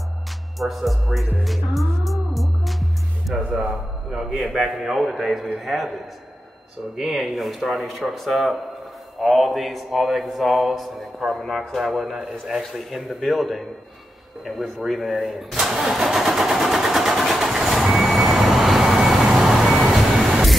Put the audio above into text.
versus us breathing it in. Oh, okay. Because, you know, again, back in the older days, we didn't have this. So again, you know, we start these trucks up, all the exhaust and then carbon monoxide, whatnot, is actually in the building, and we're breathing it in.